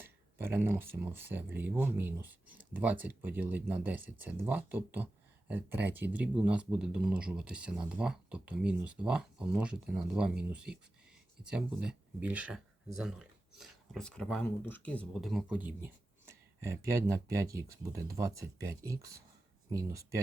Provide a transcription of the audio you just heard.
Переносимо все вліво, мінус 20 поділити на 10 — це 2, тобто третій дріб у нас буде домножуватися на 2, тобто мінус 2 помножити на 2 мінус х. І це буде більше за 0. Розкриваємо дужки, зводимо подібні. 5 на 5х буде 25х, мінус 5.